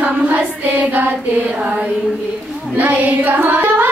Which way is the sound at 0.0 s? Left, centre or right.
Right.